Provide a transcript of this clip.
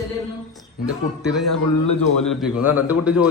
എന്റെ കുട്ടീനെ ഞാൻ ഫുള്ള് ജോലി ഏൽപ്പിക്കും. എന്റെ കുട്ടി ജോലി.